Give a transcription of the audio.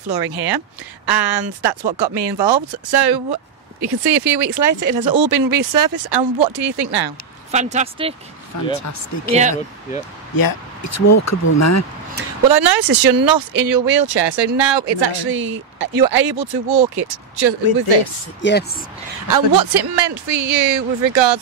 Flooring here, and that's what got me involved. So you can see a few weeks later it has all been resurfaced, and what do you think now? Fantastic. Fantastic. Yeah. Yeah, it's walkable now. Well, I noticed you're not in your wheelchair, so now it's actually, you're able to walk it just with this. Yes. And what's it meant for you with regards